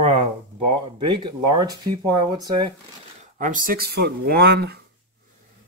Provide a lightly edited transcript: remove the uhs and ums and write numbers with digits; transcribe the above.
Big, large people, I would say. I'm 6'1".